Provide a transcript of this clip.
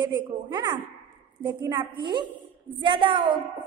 देखो, है ना, लेकिन आपकी ज्यादा।